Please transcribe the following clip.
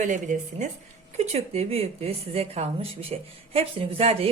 Bölebilirsiniz. Küçüklüğü büyüklüğü size kalmış bir şey. Hepsini güzelce